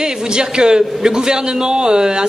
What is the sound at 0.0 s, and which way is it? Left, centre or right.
A man's voice, right.